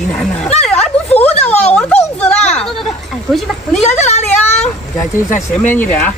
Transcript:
那你还不扶着我，我都痛死了。对对对，哎，回去吧。你家在哪里啊？我家就在前面一点啊。